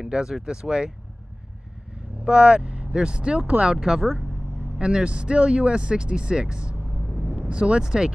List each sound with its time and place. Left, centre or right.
0.0 s speech: centre
2.2 s speech: centre
3.7 s speech: centre
4.7 s speech: centre
7.1 s vehicle: centre
7.3 s speech: right